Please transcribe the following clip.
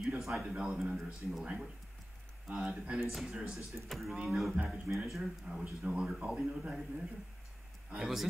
Unified development under a single language. Dependencies are assisted through the Node Package Manager, which is no longer called the Node Package Manager. It was.